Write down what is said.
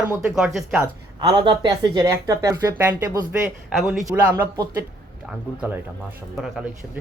মধ্যে গর্জেস কাজ, আলাদা প্যাসেজের একটা প্যাসেজে প্যান্টে বসবে এবং নিচুলা আমরা প্রত্যেক আঙ্গুর কালার, এটা মাশাআল্লাহ কালেকশন।